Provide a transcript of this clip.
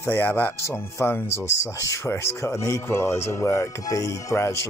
They have apps on phones or such where it's got an equalizer where it could be gradually.